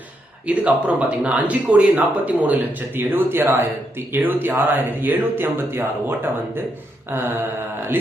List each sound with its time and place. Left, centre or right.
0.4 s speech: centre